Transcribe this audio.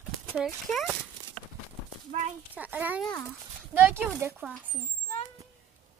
Perché? Vai. Cioè, raga, dove chiude quasi?